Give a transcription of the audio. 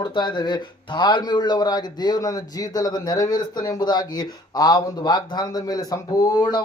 ನೋಡ್ತಾ ಇದ್ದೇವೆ. ತಾಳ್ಮೆಯುಳ್ಳವರಾಗಿ ದೇವರು ನನ್ನ ಜೀವಿತದಲ್ಲಿ ಅದನ್ನು ನೆರವೇರಿಸ್ತಾನೆ ಎಂಬುದಾಗಿ ಆ ಒಂದು ವಾಗ್ದಾನದ ಮೇಲೆ ಸಂಪೂರ್ಣ.